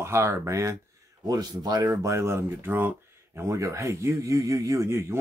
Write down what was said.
Hire a band. We'll just invite everybody, let them get drunk, and we'll go, hey, you, you, you, you, and you. You